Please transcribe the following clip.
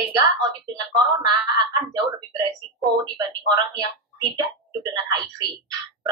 Sehingga ODHIV dengan corona akan jauh lebih beresiko dibanding orang yang tidak hidup dengan HIV.